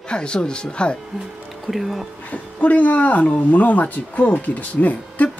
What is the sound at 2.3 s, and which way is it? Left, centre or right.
Speech, left.